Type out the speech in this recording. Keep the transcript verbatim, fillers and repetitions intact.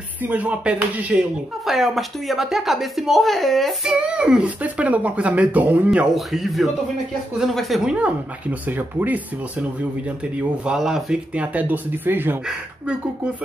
Em cima de uma pedra de gelo. Rafael, mas tu ia bater a cabeça e morrer. Sim! Você tá esperando alguma coisa medonha, horrível? Eu tô vendo aqui as coisas não vai ser ruim, não. Mas que não seja por isso. Se você não viu o vídeo anterior, vá lá ver que tem até doce de feijão. Meu cocô.